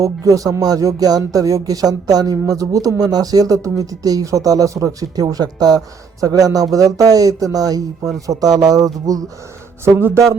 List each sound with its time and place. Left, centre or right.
0.0 s speech: right
9.8 s speech: right